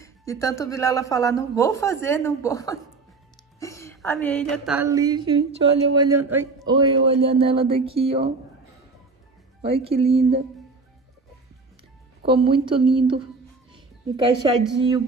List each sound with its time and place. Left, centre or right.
0.0 s speech: centre
3.5 s a sound: centre
5.9 s a man's voice: centre
9.6 s a man's voice: centre
12.3 s a man's voice: centre